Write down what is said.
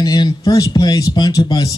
And in first place, sponsored by